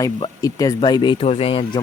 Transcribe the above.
હિતેશભાઈ બેઠો છે અહીંયા.